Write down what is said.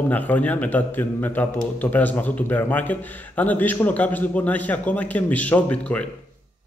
Χρόνια μετά από το πέρασμα αυτού του bear market, θα είναι δύσκολο κάποιος λοιπόν να έχει ακόμα και μισό bitcoin.